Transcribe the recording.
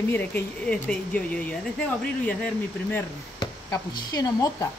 Mire que yo deseo abrirlo y hacer mi primer capuchino moca.